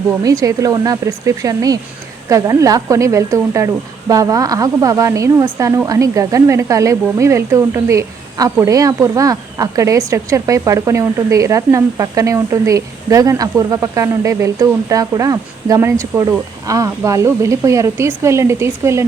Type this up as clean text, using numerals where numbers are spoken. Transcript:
భూమి చేతిలో ఉన్న ప్రిస్క్రిప్షన్ని గగన్ లాక్కొని వెళ్తూ ఉంటాడు. బావా ఆగు బావా, నేను వస్తాను అని గగన్ వెనకాలే భూమి వెళ్తూ ఉంటుంది. అప్పుడే అపూర్వ అక్కడే స్ట్రక్చర్పై పడుకొని ఉంటుంది. రత్నం పక్కనే ఉంటుంది. గగన్ అపూర్వ పక్క నుండే వెళ్తూ ఉంటా కూడా గమనించుకోడు. వాళ్ళు వెళ్ళిపోయారు, తీసుకువెళ్ళండి తీసుకువెళ్ళండి.